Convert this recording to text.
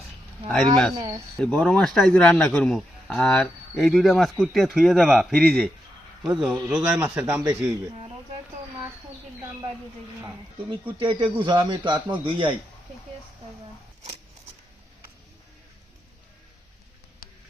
আইর মাছ। এই বড় মাছটা এই রান্না করবো, আর এই দুইটা মাছ কুটিয়ে থুয়ে দেবা ফ্রিজে, বুঝছো? রোজায় মাছের দাম বেশি হইবে। রোজায় তো মাছ মুরগির দাম বাড়িয়ে যাবে। তুমি কুটিয়ে এটা গুছাও, আমি একটু আত্মক ধুই আই. ঠিক আছে।